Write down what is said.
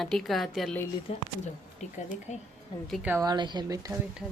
ટીકા અત્યારે લઈ લીધા. જો ટીકા દેખાય અને ટીકા વાળે છે બેઠા બેઠા.